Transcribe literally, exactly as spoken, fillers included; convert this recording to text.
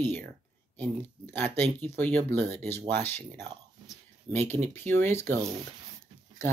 Fear. And I thank you for your blood that's washing it off, making it pure as gold.